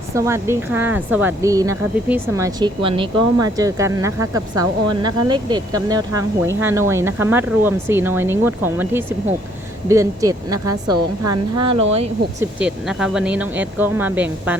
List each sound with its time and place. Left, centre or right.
0.1 s speech: centre
12.4 s speech: centre